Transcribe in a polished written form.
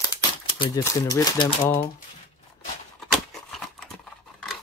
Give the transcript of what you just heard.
We're just gonna rip them all.